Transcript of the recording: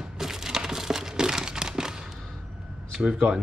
So we've got